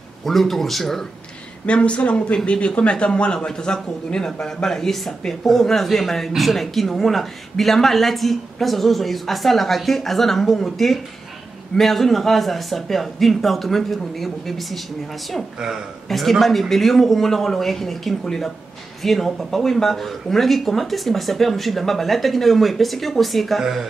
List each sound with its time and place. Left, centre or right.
0.2 s a man's voice: centre
1.7 s a man's voice: left; by 14.8 s centre
16.1 s a man's voice: centre